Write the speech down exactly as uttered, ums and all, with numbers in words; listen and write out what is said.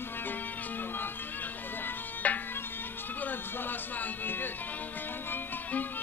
إيش تقول انت؟ ما اسمع انت.